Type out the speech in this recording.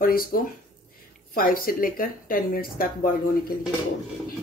और इसको 5 से लेकर 10 मिनट्स तक बॉईल होने के लिए छोड़ देंगे।